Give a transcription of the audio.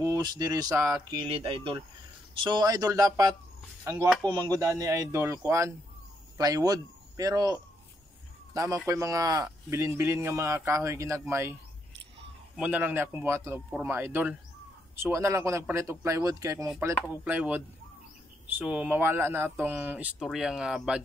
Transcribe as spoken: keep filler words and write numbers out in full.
Buhos diri sa kilid, idol. So idol, dapat ang gwapo manggod ani, idol, kuan, plywood. Pero tama ko'y mga bilin-bilin nga mga kahoy ginagmay, mo na lang ni akong buhaton og porma, idol. So wa na lang ko nagpalit og plywood kay kung magpalit pa og plywood, so mawala na atong istorya nga budget.